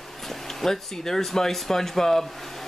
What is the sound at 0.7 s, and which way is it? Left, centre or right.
Speech, centre.